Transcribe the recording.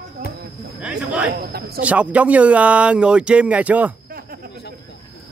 Sọc giống như người chim ngày xưa.